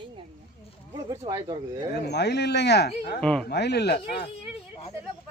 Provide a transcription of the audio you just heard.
இவ்வளவு பெருசு வாய் திறக்குது. மயில் இல்லைங்க, மயில் இல்ல.